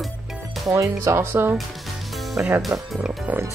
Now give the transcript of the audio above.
Coins also. I have the little coins.